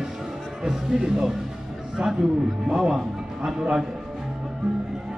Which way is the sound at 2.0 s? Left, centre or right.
Right.